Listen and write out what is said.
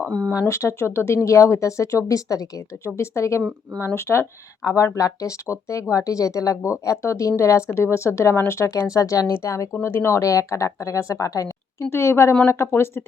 মানুষটার 14 দিন গিয়া হইতাছে 24 তারিখে। তো 24 তারিখে মানুষটার আবার ব্লাড টেস্ট করতে গুয়াহাটি যাইতে লাগবো। এত দিন ধরে, আজকে 2 বছর ধরে মানুষটার ক্যান্সার জার্নিতে আমি কোনোদিনও ওরে একা ডাক্তারের কাছে পাঠাইনি, কিন্তু এবার এমন একটা পরিস্থিতি।